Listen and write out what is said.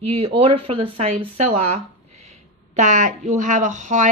you order from the same seller, that you'll have a